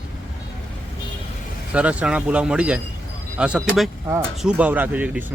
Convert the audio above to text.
સરસ ચણા પુલાવ મળી જાય. હા શક્તિભાઈ? હા. શું ભાવ રાખ્યો છે એક ડીશનો?